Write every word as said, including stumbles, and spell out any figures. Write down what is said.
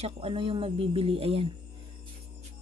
Siya kung ano yung mabibili. Ayan.